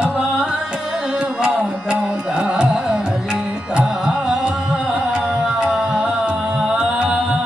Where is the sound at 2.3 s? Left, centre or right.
Right.